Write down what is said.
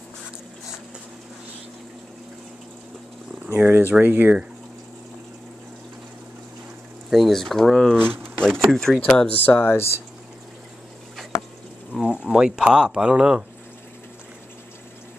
Here it is right here. Thing is grown like 2-3 times the size. Might pop, I don't know.